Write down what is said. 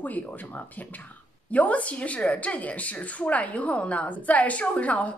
会有什么偏差。尤其是这件事出来以后呢，在社会上。